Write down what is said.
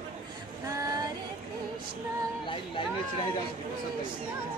Hare Krishna. ଲାଇନରେ ଛିଡ଼ା ହେଇଯାଉଛି ପ୍ରସାଦ।